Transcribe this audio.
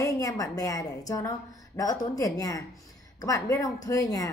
Anh em bạn bè để cho nó đỡ tốn tiền nhà. Các bạn biết không, thuê nhà.